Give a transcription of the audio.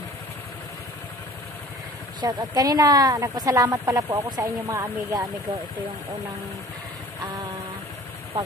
Shout out. Kanina, nagpasalamat pala po ako sa inyo mga amiga, amigo. Ito yung unang